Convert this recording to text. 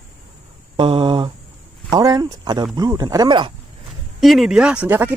orange, ada blue, dan ada merah. Ini dia senjata kita.